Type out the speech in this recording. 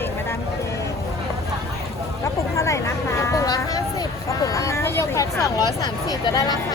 มาดามเก่ง กระปุกเท่าไหร่นะคะ กระปุกละ50 กระปุกละ50 ถ้ายกแพ็ค234จะได้ราคา